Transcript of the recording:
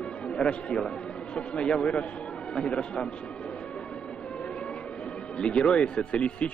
Растила. Собственно, я вырос на гидростанции. Для героя социалистического